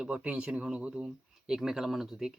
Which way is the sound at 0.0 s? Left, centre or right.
Right.